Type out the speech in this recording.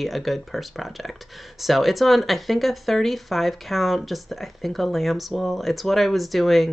A good purse project. So it's on, I think, a 35 count, just I think a lambswool. It's what I was doing